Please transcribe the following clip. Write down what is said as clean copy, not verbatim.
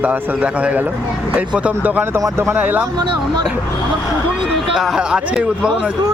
দাদার সাথে দেখা হয়ে গেল। এই প্রথম দোকানে, তোমার দোকানে এলাম। মানে আমার প্রথমই দোকান। আজকে উদ্বোধন হয়েছে।